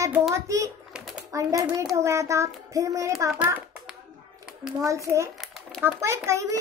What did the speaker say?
बहुत ही अंडरवेट हो गया था। फिर मेरे पापा मॉल से, आपको एक कहीं भी।